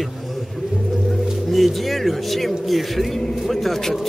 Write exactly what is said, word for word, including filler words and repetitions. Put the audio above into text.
Неделю, семь дней шли, мы так от.